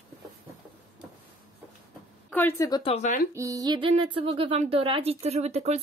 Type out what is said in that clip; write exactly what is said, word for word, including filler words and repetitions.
Kolce gotowe. I jedyne, co mogę Wam doradzić, to żeby te kolce